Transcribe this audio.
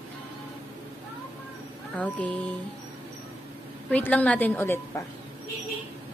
Okay. Wait lang natin ulit pa.